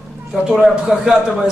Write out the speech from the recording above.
Которая, обхохатывая.